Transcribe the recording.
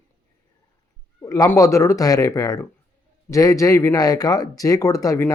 లంబోదరుడు తయారైపోయాడు. జై జై వినాయక, జై కొడతా.